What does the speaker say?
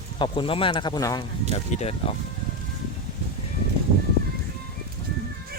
ขอบคุณมากๆนะครับคุณน้อง เดี๋ยวพี่เดินออก